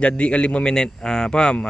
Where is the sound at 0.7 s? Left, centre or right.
Left.